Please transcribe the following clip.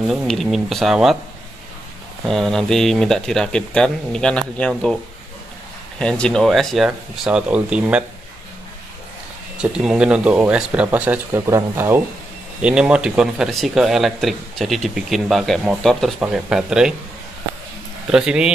Ngirimin pesawat, nanti minta dirakitkan. Ini kan aslinya untuk engine OS ya, pesawat Ultimate. Jadi mungkin untuk OS berapa saya juga kurang tahu. Ini mau dikonversi ke elektrik, jadi dibikin pakai motor terus pakai baterai. Terus ini